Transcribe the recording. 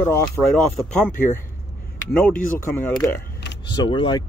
Off right off the pump here. No diesel coming out of there. So we're like,